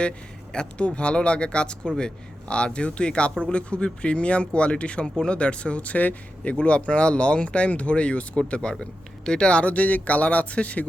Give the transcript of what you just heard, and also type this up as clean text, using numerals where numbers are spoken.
এত ভালো লাগে কাজ করবে। আর যেহেতু এই কাপড়গুলো খুবই প্রিমিয়াম কোয়ালিটি সম্পূর্ণ, দ্যাটস হচ্ছে এগুলো আপনারা লং টাইম ধরে ইউজ করতে পারবেন। তো এটার আরও যে যে কালার আছে সেগুলো।